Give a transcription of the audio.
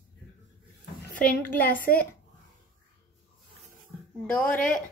Front glass, door.